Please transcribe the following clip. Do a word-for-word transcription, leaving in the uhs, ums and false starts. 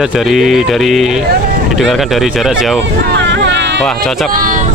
Dari dari didengarkan dari jarak jauh. Wah, cocok.